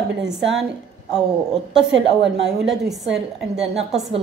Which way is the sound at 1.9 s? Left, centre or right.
Right.